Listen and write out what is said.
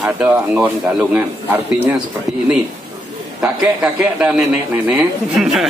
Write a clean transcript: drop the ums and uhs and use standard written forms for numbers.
Ada anggon Galungan. Artinya seperti ini. Kakek-kakek dan nenek-nenek.